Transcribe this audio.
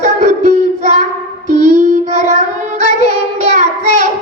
समृद्धीचा, तीन रंग झेंड्याचे.